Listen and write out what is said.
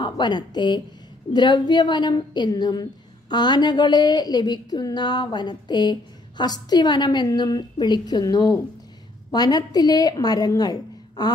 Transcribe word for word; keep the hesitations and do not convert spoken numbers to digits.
വനത്തെ ദ്രവ്യവനം എന്നും ആനകളെ ലഭിക്കുന്ന വനത്തെ ഹസ്തിവനമെന്നും വിളിക്കുന്നു. വനത്തിലെ മരങ്ങൾ.